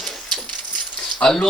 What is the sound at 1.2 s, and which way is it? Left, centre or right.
Speech, left.